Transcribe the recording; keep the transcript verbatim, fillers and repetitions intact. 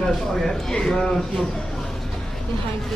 Behind.